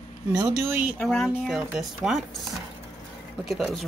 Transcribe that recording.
mildewy around there. Fill this once. Look at those